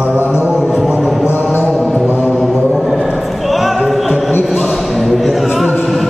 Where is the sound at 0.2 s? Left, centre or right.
Left.